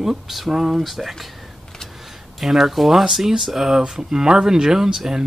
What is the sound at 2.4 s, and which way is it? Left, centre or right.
Speech, centre.